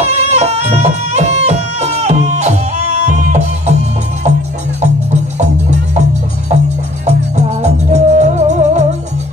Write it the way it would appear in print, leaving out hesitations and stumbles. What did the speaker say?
Bandung.